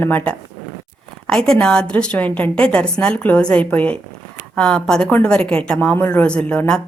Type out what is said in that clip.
అనమాట. అయితే నా అదృష్టం ఏంటంటే దర్శనాలు క్లోజ్ అయిపోయాయి. 11 వరకేట మామూలు రోజుల్లో. నాకు.